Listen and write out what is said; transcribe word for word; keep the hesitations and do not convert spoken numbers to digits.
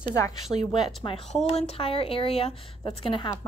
This has actually wet my whole entire area that's gonna have my